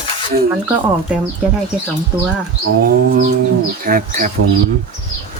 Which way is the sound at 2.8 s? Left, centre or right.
Right.